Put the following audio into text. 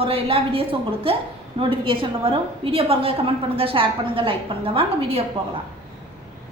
எல்லா வீடியோஸும் உங்களுக்கு நோட்டிஃபிகேஷனில் வரும். வீடியோ பாருங்கள், கமெண்ட் பண்ணுங்கள், ஷேர் பண்ணுங்கள், லைக் பண்ணுங்கள். வாங்க வீடியோ போகலாம்.